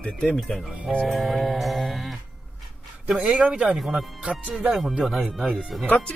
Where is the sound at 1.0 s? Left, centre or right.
Centre.